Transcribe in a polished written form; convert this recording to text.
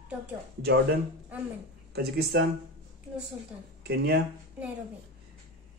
Tokyo. Jordan. Amman. Kazakhstan. Nur Sultan. Kenya. Nairobi.